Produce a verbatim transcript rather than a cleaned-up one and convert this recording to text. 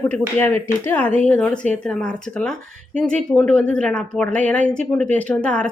குட்டி குட்டியாக வெட்டிட்டு அதையும் இதோடு சேர்த்து நம்ம அரைச்சிக்கலாம். இஞ்சி பூண்டு வந்து இதில் நான் போடலை. ஏன்னா இஞ்சி பூண்டு பேஸ்ட்டு வந்து அரை.